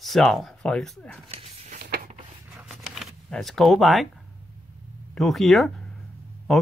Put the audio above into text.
So, for example, let's go back to here.